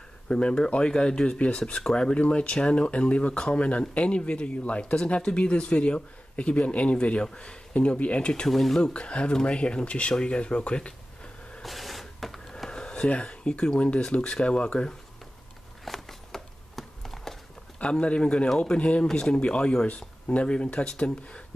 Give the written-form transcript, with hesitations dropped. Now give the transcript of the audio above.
Remember, all you gotta do is be a subscriber to my channel and leave a comment on any video you like. Doesn't have to be this video, it could be on any video. And you'll be entered to win Luke. I have him right here. Let me just show you guys real quick. So yeah, you could win this Luke Skywalker. I'm not even gonna open him. He's gonna be all yours. Never even touched him.